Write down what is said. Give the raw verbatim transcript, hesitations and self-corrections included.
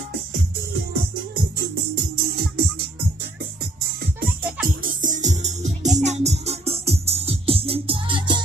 Dia bertumbuh.